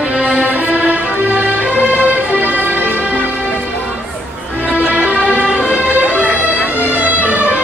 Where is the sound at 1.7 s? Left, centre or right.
Left.